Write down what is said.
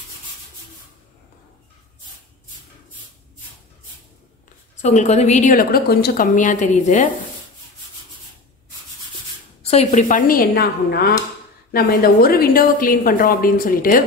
So உங்களுக்கு வந்து வீடியோவில் கூட கொஞ்சம் கம்மியாக தெரியுது. ஸோ இப்படி பண்ணி என்ன ஆகும்னா, நம்ம இந்த ஒரு விண்டோவை க்ளீன் பண்ணுறோம் அப்படின்னு சொல்லிட்டு